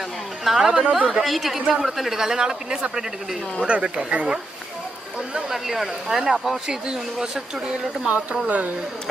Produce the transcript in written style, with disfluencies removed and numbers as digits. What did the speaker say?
നാളെ വന്ന് ഈ ടിക്കറ്റ് കൂടെ തന്നെ എടുക്കാം, അല്ലെ നാളെ പിന്നെ സെപ്പറേറ്റ് എടുക്കേണ്ടി വരും. What are they talking about? ഒന്ന് മെർലിയോണ്. അതല്ല, അപ്പോൾ പക്ഷേ ഇത് യൂണിവേഴ്സൽ സ്റ്റുഡിയോയിലോട്ട് മാത്രമുള്ളത്.